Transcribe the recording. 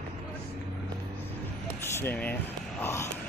Shit, man. Oh.